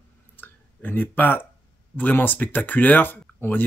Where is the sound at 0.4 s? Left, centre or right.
Left.